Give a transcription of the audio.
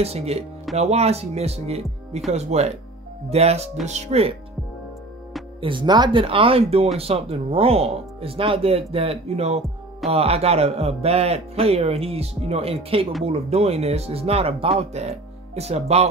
Missing it. Now, why is he missing it? Because what? That's the script. It's not that I'm doing something wrong. It's not that you know, I got a bad player and he's, you know, incapable of doing this. It's not about that. It's about